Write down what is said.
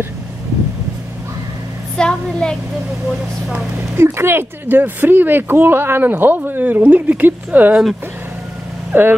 Hetzelfde lijkt de bewoners van. U krijgt de Freeway Cola aan een halve euro, niet de kip.